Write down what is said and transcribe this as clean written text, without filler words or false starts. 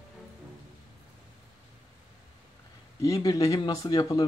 İyi bir lehim nasıl yapılır?